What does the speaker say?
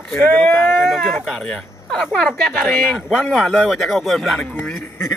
En gin okato, en dong gin okato ya. An akwano catering. Wan ngo aloyo wa jaka wagoyo plan i komi.